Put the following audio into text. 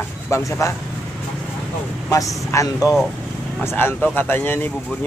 Bang siapa? Mas Anto. Mas Anto katanya ini buburnya.